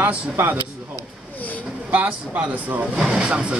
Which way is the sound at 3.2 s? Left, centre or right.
Right.